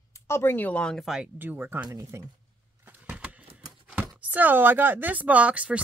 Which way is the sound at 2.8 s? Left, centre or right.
Right.